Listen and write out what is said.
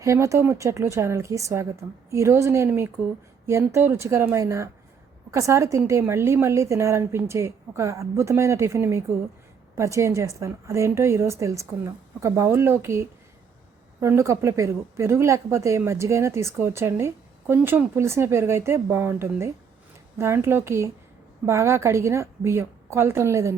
హేమతో ముచ్చట్లు ఛానల్కి స్వాగతం. ఈరోజు నేను మీకు ఎంతో రుచికరమైన, ఒకసారి తింటే మళ్ళీ మళ్ళీ తినాలనిపించే ఒక అద్భుతమైన టిఫిన్ మీకు పరిచయం చేస్తాను. అదేంటో ఈరోజు తెలుసుకుందాం. ఒక బౌల్లోకి 2 కప్పుల పెరుగు, పెరుగు లేకపోతే మజ్జిగైనా తీసుకోవచ్చండి. కొంచెం పులిసిన పెరుగు అయితే బాగుంటుంది. దాంట్లోకి బాగా కడిగిన బియ్యం, కొలత లేదండి.